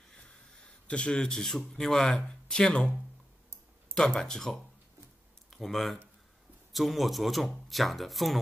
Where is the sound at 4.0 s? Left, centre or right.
Centre.